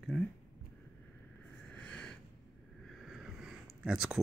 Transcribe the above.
Okay. That's cool.